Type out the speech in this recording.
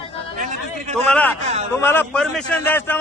तुम्हाला परमिशन द्यायचं.